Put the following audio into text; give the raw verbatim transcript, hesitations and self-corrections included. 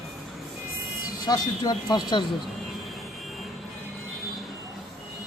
সাতষট্টি watt fast charger.